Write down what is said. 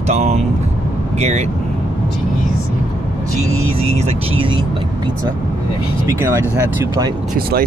Thong, Garrett. G-Eazy. G-Eazy. He's like cheesy, like pizza. Speaking of, I just had two slices.